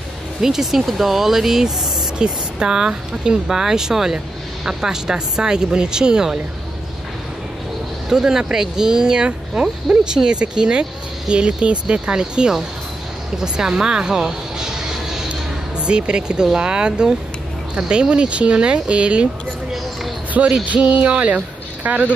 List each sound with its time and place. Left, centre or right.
0.4 s speech: centre
2.1 s speech: right
8.1 s speech: centre
13.4 s a sound: centre
15.8 s speech: right
20.6 s a sound: right